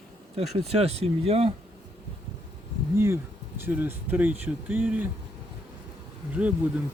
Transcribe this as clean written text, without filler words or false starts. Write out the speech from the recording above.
Так що ця сім'я днів через 3-4 вже будемо.